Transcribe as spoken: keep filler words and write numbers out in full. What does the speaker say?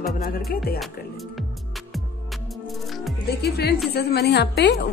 बना करके तैयार कर लेंगे। देखिए फ्रेंड्स, इस तरह से मैंने यहाँ पे।